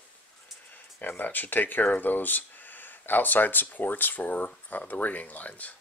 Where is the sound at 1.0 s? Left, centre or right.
Left.